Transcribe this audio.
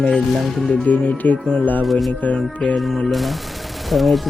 মেরে দিলাম, কিন্তু গ্রেনেডে কোনো লাভ হয়নি, কারণ প্লেয়ার মরলো না। তো আমি।